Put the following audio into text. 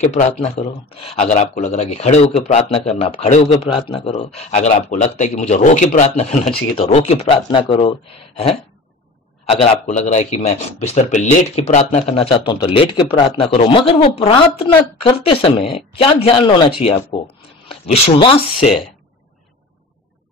के प्रार्थना करो। अगर आपको लग रहा है कि खड़े होकर प्रार्थना करना, आप खड़े होकर प्रार्थना करो। अगर आपको लगता है कि मुझे रो के प्रार्थना करना चाहिए तो रो के प्रार्थना करो। है? अगर आपको लग रहा है कि मैं बिस्तर पे लेट के प्रार्थना करना चाहता हूं तो लेट के प्रार्थना करो। मगर वो प्रार्थना करते समय क्या ध्यान होना चाहिए आपको? विश्वास से।